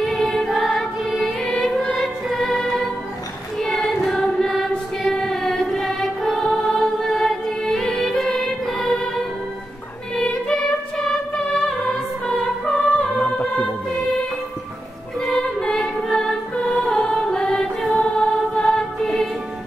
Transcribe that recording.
Mám taky vodu. Jdeme k vám koledovati.